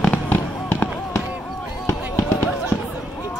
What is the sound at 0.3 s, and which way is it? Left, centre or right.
Fireworks, left.